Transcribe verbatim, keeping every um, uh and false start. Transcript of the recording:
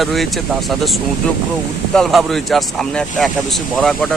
রয়েছে, তার সাথে সমুদ্র পুরো উত্তাল ভাব রয়েছে। আর সামনে একটা একাদশী ভরা কটা।